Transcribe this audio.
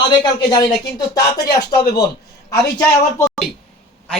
পাবে কালকে জানি না, কিন্তু তাড়াতাড়ি আসতে হবে বোন। আমি চাই আমার প্রতি।